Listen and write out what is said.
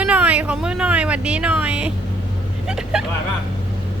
หน่อย ขอมือหน่อยหวัดดีหน่อย อร่อยป่ะ